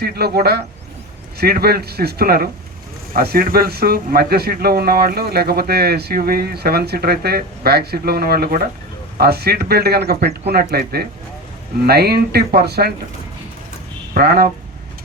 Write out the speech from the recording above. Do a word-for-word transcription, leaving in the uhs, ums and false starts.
సీట్లో కూడా seat belts ఇస్తున్నారు. ఆ సీట్ బెల్ట్స్ మధ్య సీట్లో ఉన్న వాళ్ళు, లేకపోతే SUV seven seater అయితే బ్యాక్ సీట్లో ఉన్న వాళ్ళు కూడా ఆ సీట్ బెల్ట్ కనుక పెట్టుకున్నట్లయితే నైంటీ పర్సెంట్ ప్రాణ.